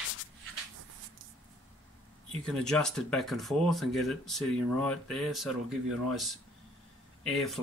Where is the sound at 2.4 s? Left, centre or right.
Centre.